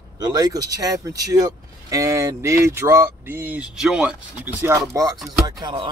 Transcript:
The Lakers championship, and they dropped these joints. You can see how the box is like kind of